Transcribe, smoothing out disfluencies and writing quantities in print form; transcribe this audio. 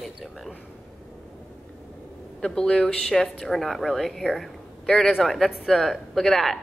Let me zoom in. The blue shift, or not really, here. There it is, that's the, look at that.